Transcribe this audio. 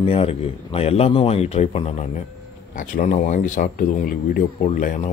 இருக்குது. நான் எல்லாமே வாங்கி ட்ரை பண்ணேன். நான் ஆக்சுவலாக நான் வாங்கி சாப்பிட்டது உங்களுக்கு வீடியோ போடல, ஏன்னா.